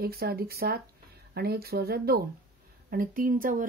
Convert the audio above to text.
x अधिक 7 आणि x वजा 2 आणि 3चा वर्ग.